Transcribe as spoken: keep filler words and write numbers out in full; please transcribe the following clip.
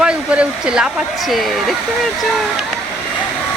সবাই উপরে উঠছে, লাফাচ্ছে, দেখতে পেয়েছো?